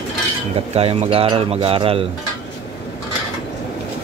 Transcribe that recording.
Hanggat kaya mag-aral, mag-aral.